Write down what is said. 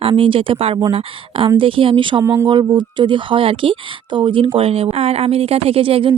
আমি যেতে পারবো না। দেখি আমি সোম মঙ্গল বুধ যদি হয় আর কি, তো ওই দিন করে নেব। আর আমেরিকা থেকে যে একজন।